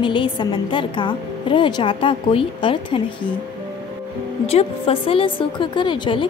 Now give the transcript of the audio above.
मिले समंदर का, रह जाता कोई अर्थ नहीं। जब फसल सूख कर जल।